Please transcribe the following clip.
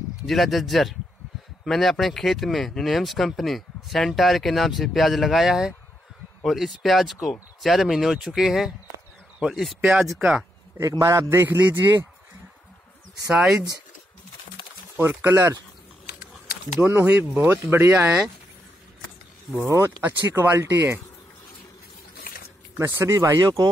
जिला झज्जर। मैंने अपने खेत में न्यूनेम्स कंपनी सेंटार के नाम से प्याज लगाया है और इस प्याज को 4 महीने हो चुके हैं। और इस प्याज का एक बार आप देख लीजिए, साइज और कलर दोनों ही बहुत बढ़िया है, बहुत अच्छी क्वालिटी है। मैं सभी भाइयों को।